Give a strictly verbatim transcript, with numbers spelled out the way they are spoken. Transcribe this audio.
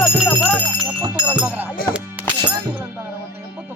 எப்ப தூக்கலான்னு பாக்குறேன், எப்ப தூக்கலான்னு பாக்குறேன், எப்ப.